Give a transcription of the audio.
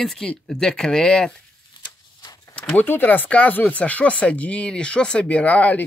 Декрет. Вот тут рассказывается, что садили, что собирали.